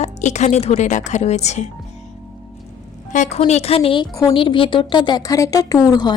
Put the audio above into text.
এখানে ধরে রাখা রয়েছে। এখন এখানে খনির ভেতরটা দেখার একটা ট্যুর হয়।